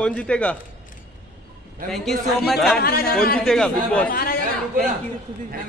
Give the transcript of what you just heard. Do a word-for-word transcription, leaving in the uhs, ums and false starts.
कौन जीतेगा? Thank you so much. कौन जीतेगा big boss? Thank you.